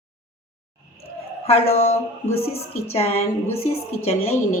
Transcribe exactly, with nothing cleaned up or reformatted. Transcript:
Hello, குசிஸ் kitchen. குசிஸ் கிச்சனில் இன்னைக்கு.